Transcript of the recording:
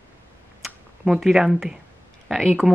Como tirante. Y como